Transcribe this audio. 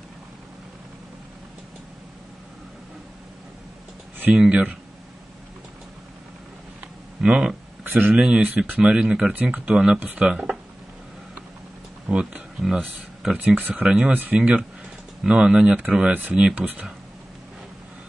Finger. Но, к сожалению, если посмотреть на картинку, то она пуста. Вот у нас картинка сохранилась, finger, но она не открывается, в ней пусто.